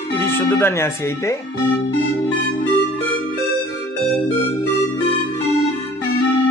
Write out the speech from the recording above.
ఇది శుద్ధ ధన్యాసి అయితే.